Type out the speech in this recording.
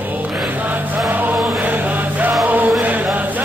Oh bella ciao, bella ciao, bella ciao.